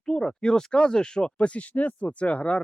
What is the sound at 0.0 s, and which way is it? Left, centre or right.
Speech, centre.